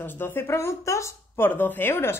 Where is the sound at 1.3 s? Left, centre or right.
Left.